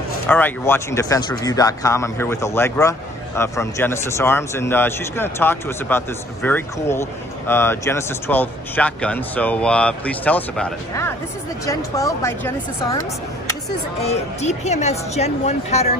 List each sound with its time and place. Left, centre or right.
0.3 s speech: centre
14.0 s speech: centre